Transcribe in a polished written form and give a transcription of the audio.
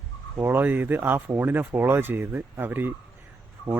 Follow ചെയ്ത് ആ ഫോണിനെ ഫോളോ ചെയ്ത് അവർ ഈ ഫോൺ.